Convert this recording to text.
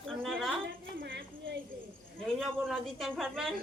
আপনারা এই লবণও দিতে পারবেন।